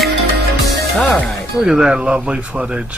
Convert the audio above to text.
Alright. Look at that lovely footage.